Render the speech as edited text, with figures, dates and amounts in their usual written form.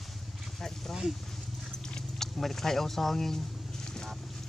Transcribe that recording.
ខ្លាចក្រមមិនខ្លាចអូសងាយ។